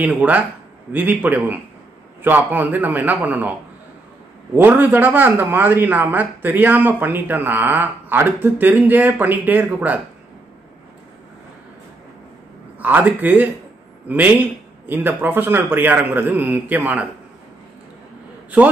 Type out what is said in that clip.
கூட விதிப்படும். ஸோ அப்போ வந்து நம்ம என்ன பண்ணணும், ஒரு தடவை அந்த மாதிரி நாம் தெரியாமல் பண்ணிட்டோன்னா அடுத்து தெரிஞ்சே பண்ணிக்கிட்டே இருக்கக்கூடாது. அதுக்கு மெயின் இந்த ப்ரொஃபஷனல் பரிகாரங்கிறது முக்கியமானது. ஸோ